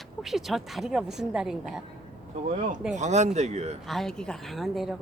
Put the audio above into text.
혹시 저 다리가 무슨 다리인가요? 저거요? 네. 광안대교예요. 아, 여기가 강원대로.